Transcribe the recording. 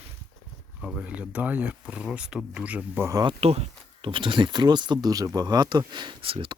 А виглядає просто дуже багато. Тобто не просто дуже багато.